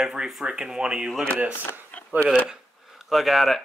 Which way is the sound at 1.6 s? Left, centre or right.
Left.